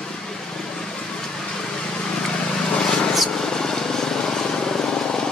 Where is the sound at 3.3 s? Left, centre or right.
Centre.